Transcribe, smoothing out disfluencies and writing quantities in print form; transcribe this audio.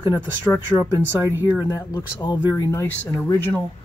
Looking at the structure up inside here, and that looks all very nice and original.